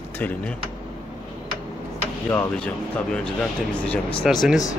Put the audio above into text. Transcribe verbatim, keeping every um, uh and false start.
Telini yağlayacağım. Tabii önceden temizleyeceğim. İsterseniz.